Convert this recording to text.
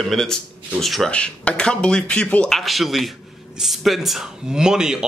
Minutes, it was trash. I can't believe people actually spent money.